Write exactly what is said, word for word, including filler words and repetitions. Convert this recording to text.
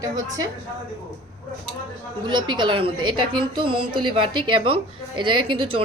এটা হচ্ছে গোলাপি কালারের মধ্যে। এটা কিন্তু মোমতুলি বাটিক এবং এই জায়গায় কিন্তু।